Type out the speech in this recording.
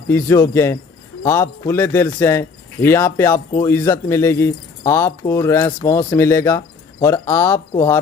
पीछे होके आएँ, आप खुले दिल से आएँ। यहाँ पे आपको इज़्ज़त मिलेगी, आपको रेस्पॉन्स मिलेगा और आपको हर।